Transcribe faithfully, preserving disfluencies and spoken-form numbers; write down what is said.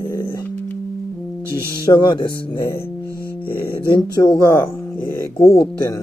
ー、実車がですね、えー、全長がごてん。